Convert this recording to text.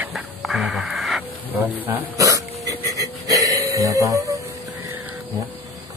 Kenapa? Hah? Kenapa? Ya.